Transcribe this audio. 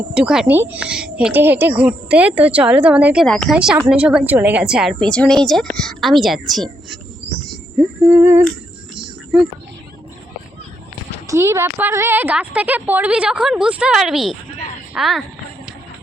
একটুখানি হেঁটে হেঁটে ঘুরতে। তো চলো তোমাদেরকে দেখাই, সামনে সবাই চলে গেছে আর পেছনেই যে আমি যাচ্ছি। কি ব্যাপার রে, গাছ থেকে পড়বি যখন বুঝতে পারবি।